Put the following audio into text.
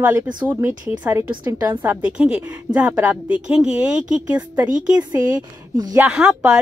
वाले एपिसोड में ढेर सारे twist and turns आप देखेंगे, जहां पर आप देखेंगे कि किस तरीके से यहां पर।